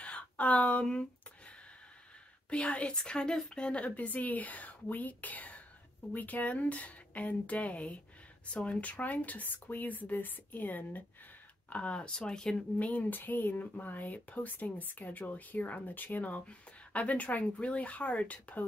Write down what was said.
But yeah, it's kind of been a busy week, weekend, and day. So I'm trying to squeeze this in so I can maintain my posting schedule here on the channel. I've been trying really hard to post.